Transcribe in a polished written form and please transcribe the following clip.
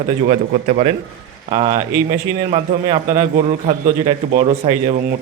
সাথে যোগাযোগ করতে পারেন। এই মেশিনের মাধ্যমে আপনারা গরুর খাদ্য যেটা একটু বড় সাইজ এবং মোটা।